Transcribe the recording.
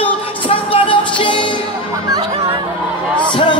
상관없이. 사랑.